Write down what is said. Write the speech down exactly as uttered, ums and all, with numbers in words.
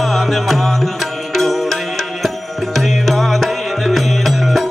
માત જોડે શિવાધીન.